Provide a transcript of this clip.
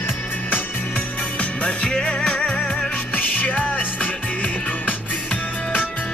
Надежды, счастья и любви.